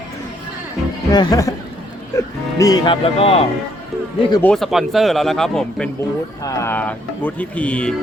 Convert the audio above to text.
นี่ครับแล้วก็ นี่คือบูธสปอนเซอร์แล้วนะครับผมเป็นบูธที่พี